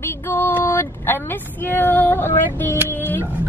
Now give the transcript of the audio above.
Be good. I miss you already.